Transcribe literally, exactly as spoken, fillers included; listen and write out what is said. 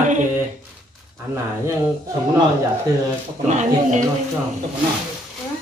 Anh nào nhưng chúng nó giả từ nó nó.